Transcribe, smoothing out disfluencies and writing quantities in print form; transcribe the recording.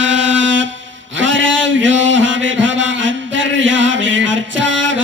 పరవ్యూహ విభవ అంతర్యామి అర్చా.